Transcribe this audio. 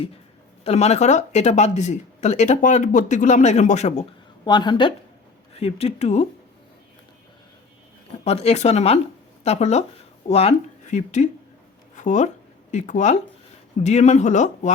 তাহলে মনে করো এটা বাদ দিছি, তাহলে এটা পরবর্তীগুলো আমরা এখানে বসাবো। 152 অর্থাৎ এক্স ওয়ানের মান, তারপর হলো 154 ইকুয়াল ডি এর মান হলো।